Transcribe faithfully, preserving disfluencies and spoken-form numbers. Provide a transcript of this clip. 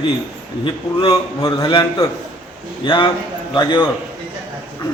हे पूर्ण भर झाल्यानंतर या जागेवर.